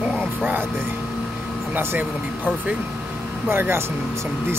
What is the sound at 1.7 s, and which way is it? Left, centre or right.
Speech, right.